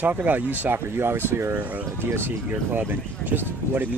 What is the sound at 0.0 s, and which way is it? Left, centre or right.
Speech, right.